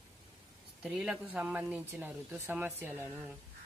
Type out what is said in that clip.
స్త్రీలకు సంబంధించిన ఋతు సమస్యలను.